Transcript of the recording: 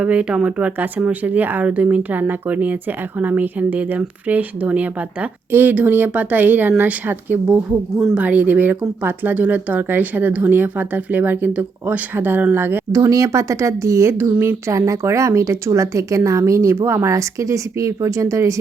Tomato আর কাঁচামরিচ দিয়ে আরও 2 মিনিট রান্না করে নিয়েছে। এখন আমি এখানে দিয়ে দিলাম ফ্রেশ ধনিয়া পাতা। এই ধনিয়া পাতা এই রান্নার স্বাদকে বহু গুণ বাড়িয়ে দেবে। এরকম পাতলা ঝোলের তরকারির সাথে ধনিয়া পাতার ফ্লেভার কিন্তু অসাধারণ লাগে। ধনিয়া পাতাটা দিয়ে 2 মিনিট রান্না করে আমি এটা চুলা থেকে নামিয়ে নেব। আমার আজকের রেসিপি এই পর্যন্ত।